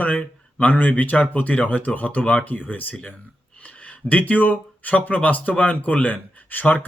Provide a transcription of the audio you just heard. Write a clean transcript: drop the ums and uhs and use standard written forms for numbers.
মাননীয় বিচারপতিরা হয়তো হতবাকই হয়েছিলেন। দ্বিতীয় স্বপ্ন বাস্তবায়ন করলেন সরকার।